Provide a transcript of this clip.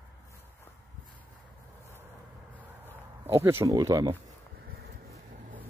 Auch jetzt schon Oldtimer.